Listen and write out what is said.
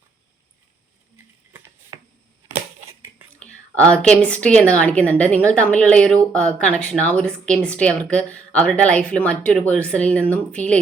Chemistry എന്ന് കാണിക്കുന്നുണ്ട്. നിങ്ങൾ തമ്മിലുള്ള ഈ ഒരു കണക്ഷൻ, ആ ഒരു കെമിസ്ട്രി അവർക്ക് അവരുടെ ലൈഫിൽ മറ്റൊരു പേഴ്സണിൽ നിന്നും ഫീൽ.